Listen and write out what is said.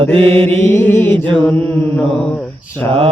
তোদেরই জন্য।